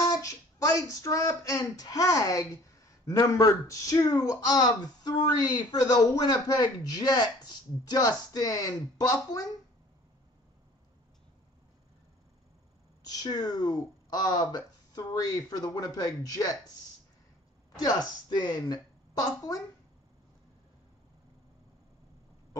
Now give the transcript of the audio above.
Patch, fight strap, and tag number 2 of 3 for the Winnipeg Jets, Dustin Byfuglien. 2 of 3 for the Winnipeg Jets, Dustin Byfuglien.